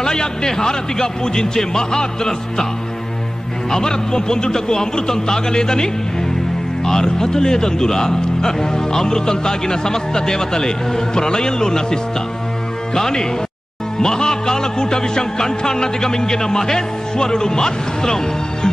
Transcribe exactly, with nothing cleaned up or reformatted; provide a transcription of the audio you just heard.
ప్రళయాగ్ని హారతిగా పూజించే మహాద్రష్ట. అమరత్వం పొందుటకు అమృతం తాగలేదని అర్హత లేదందురా. అమృతం తాగిన సమస్త దేవతలే ప్రళయంలో నశిస్తారు. కానీ మహాకాలకూట విషం కంఠాన్న దిగమింగిన మహేశ్వరుడు మాత్రం.